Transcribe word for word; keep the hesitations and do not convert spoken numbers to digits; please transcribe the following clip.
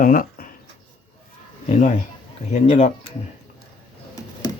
น้องเนาะ นิดหน่อยก็เห็นอยู่หรอก